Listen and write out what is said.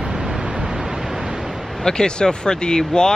Okay, so for the